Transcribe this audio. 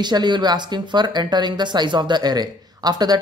Initially you will be asking for entering the size of the array. After that